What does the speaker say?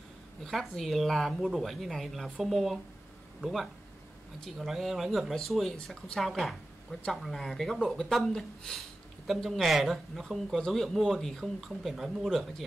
Thì khác gì là mua đuổi như này là FOMO không, đúng không ạ? Anh chị có nói ngược nói xuôi sẽ không sao cả, quan trọng là cái góc độ, cái tâm thôi, cái tâm trong nghề thôi, nó không có dấu hiệu mua thì không thể nói mua được anh chị.